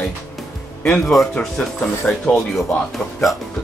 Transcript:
Inverter system, as I told you about, hooked up.